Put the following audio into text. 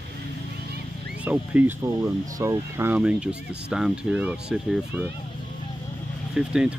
So peaceful and so calming just to stand here or sit here for a 15,